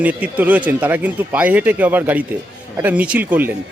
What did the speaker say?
নেতৃত্ব রয়েছেন তারা কিন্তু পায়ে হেঁটে কেউ আবার গাড়িতে একটা মিছিল করলেন।